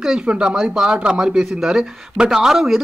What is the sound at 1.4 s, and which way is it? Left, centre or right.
A man's voice, centre.